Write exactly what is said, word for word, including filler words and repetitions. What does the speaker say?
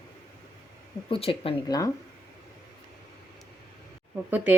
உப்பு செக் பண்ணிக்கலாம். உப்பு தே.